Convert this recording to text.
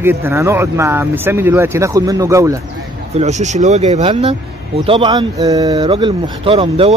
جدا. هنقعد مع عم سامي دلوقتي ناخد منه جولة في العشوش اللي هو جايبها لنا، وطبعا راجل محترم دوت.